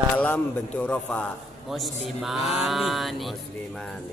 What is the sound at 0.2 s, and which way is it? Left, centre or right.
Speech, centre.